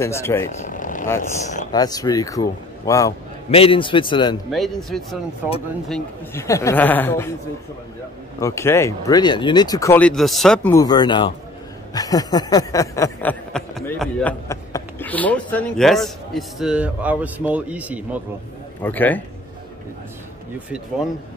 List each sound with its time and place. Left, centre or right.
0.0 s speech: centre
0.7 s vehicle: left
1.7 s speech: centre
4.5 s a sound: centre
5.9 s speech: centre
8.4 s speech: centre
11.9 s a sound: centre
18.8 s speech: centre